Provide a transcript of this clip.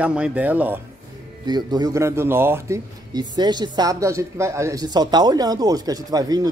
A mãe dela, ó, do Rio Grande do Norte. E sexta e sábado a gente só tá olhando hoje, que a gente vai vir no